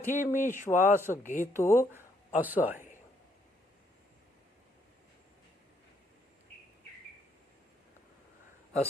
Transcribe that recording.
मी श्वास घेतो असं आहे.